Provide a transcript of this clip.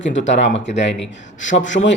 কিন্তু তারা আমাকে দেয়নি। সবসময়।